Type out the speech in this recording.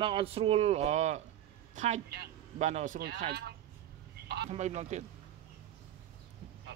អត់ស្រួលថាច់ បានអត់ស្រួលថាច់ថ្មីម្ដងទៀត។